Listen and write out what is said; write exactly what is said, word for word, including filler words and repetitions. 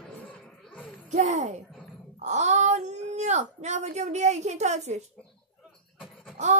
Okay. Oh no! Now if I jump in the air, you can't touch this. Oh.